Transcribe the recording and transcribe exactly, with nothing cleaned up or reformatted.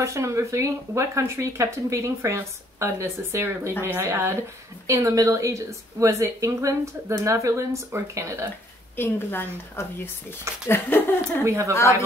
Question number three. What country kept invading France, unnecessarily, may I add, in the Middle Ages? Was it England, the Netherlands, or Canada? England, obviously. We have a rival.